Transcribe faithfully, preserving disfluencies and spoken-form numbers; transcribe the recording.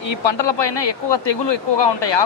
ఈ పంటల పైన ఎక్కువగా తెగులు ఎక్కువగా ఉంటాయి.